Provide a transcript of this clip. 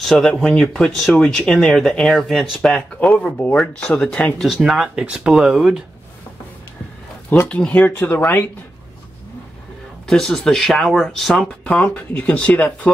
So that when you put sewage in there, the air vents back overboard so the tank does not explode. Looking here to the right, this is the shower sump pump. You can see that